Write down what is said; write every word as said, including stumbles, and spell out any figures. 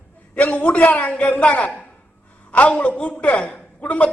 எங்க வீட்டுக்காரங்க அங்க இருந்தாங்க. அவங்கள கூப்பிட்டு குடும்ப.